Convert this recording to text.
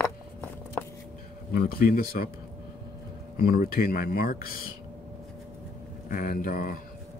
I'm going to clean this up. I'm going to retain my marks and